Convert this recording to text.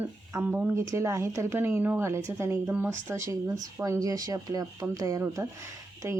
आंबवून घेतलेलं आहे, तरी पण इनो घालायचं, त्याने एकदम मस्त असे एकदम स्पंजी असे आपले अप्पम तयार होतात. तर.